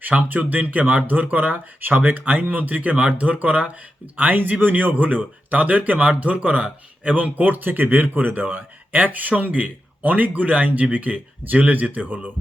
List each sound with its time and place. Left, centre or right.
0.2 s speech: right
4.2 s speech: right